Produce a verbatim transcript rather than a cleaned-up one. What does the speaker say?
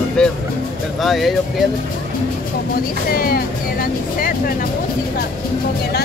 Hacer, ¿verdad? Ellos tienen. Como dice el Aniceto en la música, con el